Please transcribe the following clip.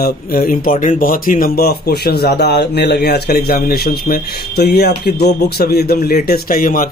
Important, बहुत ही number of question ज़्यादा आने लगे हैं आजकल एग्जामिनेशंस में। तो ये आपकी दो बुक्स अभी एकदम लेटेस्ट आई है।